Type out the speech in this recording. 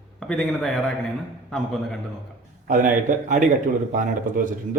അപ്പോൾ ഇതെങ്ങനെ തയ്യാറാക്കണേന്ന് നമുക്കൊന്ന് കണ്ടു നോക്കാം. അതിനായിട്ട് അടി കട്ടിയുള്ളൊരു പാൻ അടുപ്പത്ത് വെച്ചിട്ടുണ്ട്.